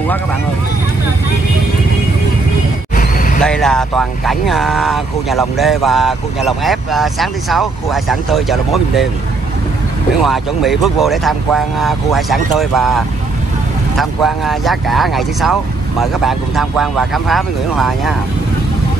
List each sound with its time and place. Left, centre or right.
3.0 s vehicle: left
3.4 s speech: centre
10.2 s speech: centre